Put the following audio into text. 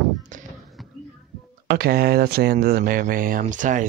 Okay, that's the end of the movie. I'm sorry.